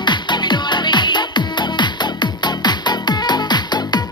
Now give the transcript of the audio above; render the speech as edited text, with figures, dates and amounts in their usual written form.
If you know what I mean.